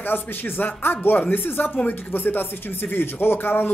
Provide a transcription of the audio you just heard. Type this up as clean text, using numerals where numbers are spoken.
Acaso pesquisar agora, nesse exato momento que você está assistindo esse vídeo, colocar lá no